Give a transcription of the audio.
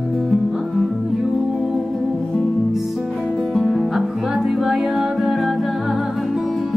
Молюсь, обхватывая города.